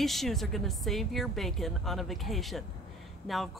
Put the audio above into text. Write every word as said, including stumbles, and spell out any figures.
These shoes are gonna save your bacon on a vacation. Now, of